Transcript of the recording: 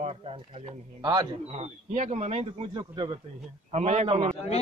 हाँ जी। यहाँ के मनाई तो पूछ लो, खुदा बताइए। हम।